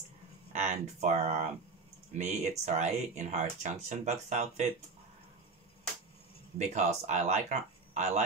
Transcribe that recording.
And for me, it's Ray in her Junction Box outfit, because I like her. I like.